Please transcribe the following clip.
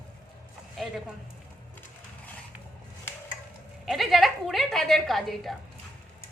এই দেখুন, এটা যারা কুড়ে তাদের কাজ এটা।